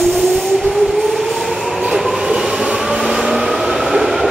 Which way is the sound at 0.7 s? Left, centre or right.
Centre.